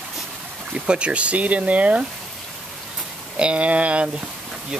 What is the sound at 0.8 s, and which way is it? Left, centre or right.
Speech, right.